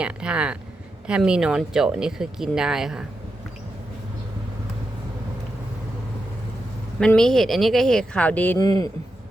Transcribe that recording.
ถ้ามีหนอนเจาะนี่คือกินได้ค่ะ มันมีเห็ด อันนี้ก็เห็ดขาวดิน